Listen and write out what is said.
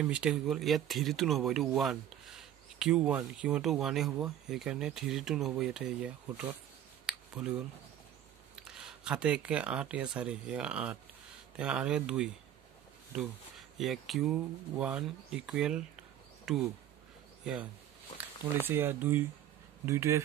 Mistake হৈ গ'ল। ইয়াত থ্ৰীটো নহ'ব, এইটো 1, Q1, Q ওৱানটো ওৱানেই হ'ব, সেইকাৰণে থ্ৰীটো নহ'ব ইয়াতে। ইয়াৰ সূত্ৰত ভুল হৈ গ'ল। সাতে একে আঠ, ইয়াত চাৰি, ইয়াৰ আঠ, আৰু দুই দুই, ইয়াৰ Q1 equal 2। ইয়াৰ তোমাৰ লিখিছে ইয়াৰ দুই, দুইটোৱে।